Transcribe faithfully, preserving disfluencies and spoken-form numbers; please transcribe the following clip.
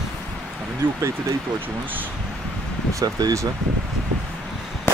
Een nieuwe P T D-torch, jongens. Besef deze.